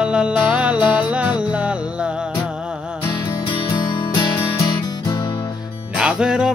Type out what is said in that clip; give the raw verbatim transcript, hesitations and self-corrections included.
La la la la la la. Now that I've